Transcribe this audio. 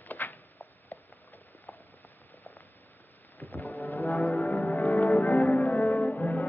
(no speech)